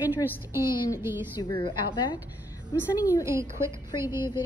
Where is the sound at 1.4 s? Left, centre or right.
Left.